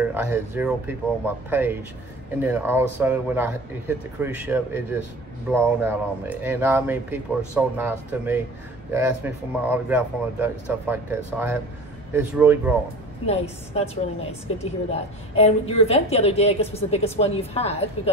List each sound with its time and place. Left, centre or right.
0.0 s speech: centre
13.3 s a woman's voice: left